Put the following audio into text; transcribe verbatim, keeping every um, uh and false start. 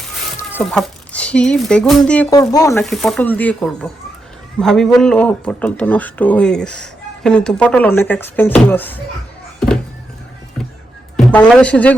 তো ভাবছি বেগুন দিয়ে করব নাকি পটল দিয়ে করব। ভাবি বললো পটল তো নষ্ট হয়ে গেছে, এখানে তো পটল অনেক এক্সপেন্সিভ আছে বাংলাদেশে যে।